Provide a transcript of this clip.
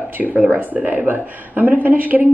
Up to for the rest of the day, but I'm gonna finish getting